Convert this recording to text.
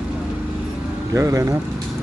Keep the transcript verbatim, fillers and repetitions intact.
เยอะเลยนะครับ